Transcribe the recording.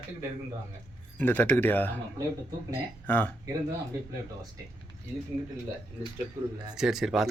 தட்டுக்கிட்ட இருக்குன்றாங்க. இந்த தட்டுக்கிட்டியா? ஆமாம், பிளேட்டை தூக்குனேன். ஆ. இருந்தால் அப்படியே பிளேட்டை வச்சிட்டேன். இதுக்கு இங்கிட்டு இல்லை, இந்த ஸ்டெப்பு இல்லை. சரி சரி, பார்த்து.